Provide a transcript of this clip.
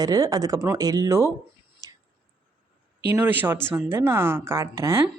அதுக்கப்புறம் எல்லோ. இன்னொரு ஷார்ட்ஸ் வந்து நான் காட்டுறேன்.